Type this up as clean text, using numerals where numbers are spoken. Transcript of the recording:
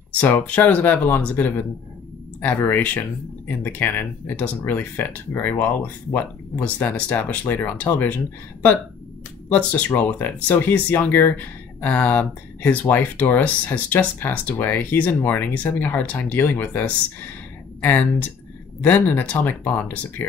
So Shadows of Avalon is a bit of an aberration in the canon. It doesn't really fit very well with what was then established later on television, but let's just roll with it. So he's younger. His wife, Doris, has just passed away. He's in mourning. He's having a hard time dealing with this. And then an atomic bomb disappears.